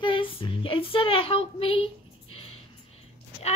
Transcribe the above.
Instead of help me.